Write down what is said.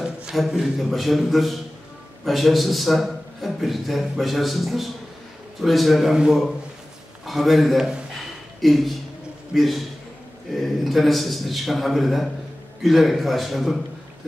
Hep birlikte başarılıdır. Başarısızsa hep birlikte başarısızdır. Dolayısıyla ben bu haberi de ilk bir internet sitesinde çıkan haberi de gülerek karşıladım.